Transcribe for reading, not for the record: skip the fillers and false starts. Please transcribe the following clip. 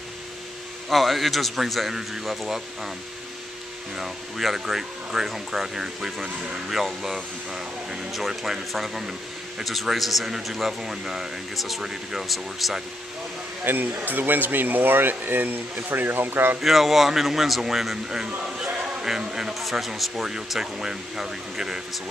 Oh, it just brings that energy level up. You know, we got a great, great home crowd here in Cleveland, and we all love and enjoy playing in front of them, and it just raises the energy level and gets us ready to go, so we're excited. And do the wins mean more in front of your home crowd? You know, well, I mean, a win's a win, and in a professional sport, you'll take a win however you can get it if it's away.